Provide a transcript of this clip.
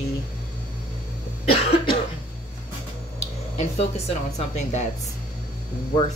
And focus it on something that's worth